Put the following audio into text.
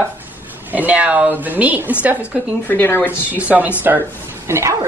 And now the meat and stuff is cooking for dinner, which you saw me start an hour.